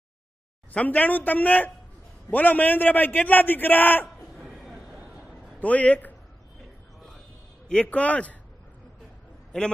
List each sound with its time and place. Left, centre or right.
0.7 s a man's voice: left
4.4 s a sound: centre
5.6 s a man's voice: left
7.6 s a man's voice: centre